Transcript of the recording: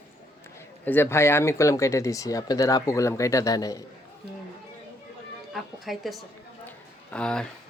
এই যে ভাই, আমি কলাম কেটে দিছি, আপনাদের আপু কলাম কেটে দেয় নাই। আপু খাইতেছে। আর।